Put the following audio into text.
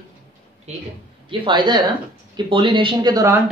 ठीक है, ये फायदा है ना कि पोलिनेशन के दौरान।